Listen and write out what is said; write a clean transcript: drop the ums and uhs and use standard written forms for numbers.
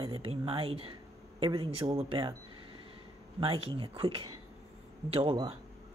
They've been made. Everything's all about making a quick dollar.